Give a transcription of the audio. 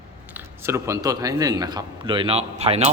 สรุปผลตรวจครั้งที่1นะครับ โดยนอกภายนอก